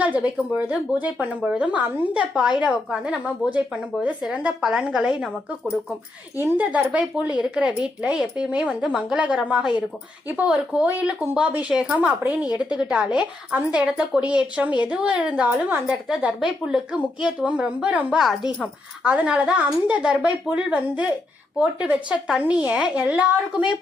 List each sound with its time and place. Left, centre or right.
0.0 s speech: centre
6.3 s speech: right
6.9 s speech: centre
16.0 s speech: centre
18.2 s speech: centre
19.0 s speech: centre